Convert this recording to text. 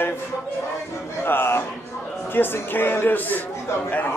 Kissing Candace and